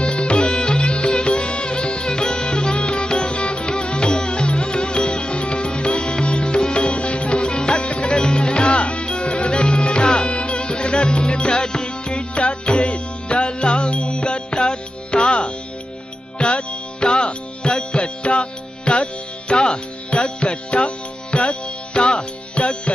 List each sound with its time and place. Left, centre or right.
0.0 s music: left
7.4 s music: left
12.8 s music: left
14.0 s music: left
16.3 s music: left
17.6 s music: left
18.2 s music: left
20.4 s music: left